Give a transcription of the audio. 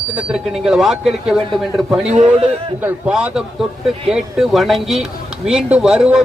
சின்னத்திற்கு நீங்கள் வாக்களிக்க வேண்டும் என்று பணிவோடு உங்கள் பாதம் தொட்டு கேட்டு வணங்கி மீண்டும் வருவோம்.